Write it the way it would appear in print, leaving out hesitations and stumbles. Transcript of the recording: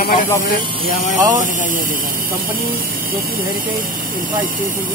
और कंपनी जो कि heritage infra space.